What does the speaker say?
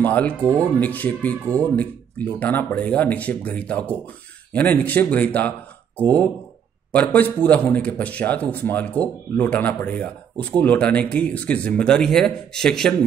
माल को निक्षेपी को लौटाना पड़ेगा, निक्षेप ग्रहीता को, यानी निक्षेप ग्रहीता को पर्पज पूरा होने के पश्चात उस माल को लौटाना पड़ेगा, उसको लौटाने की उसकी जिम्मेदारी है। सेक्शन।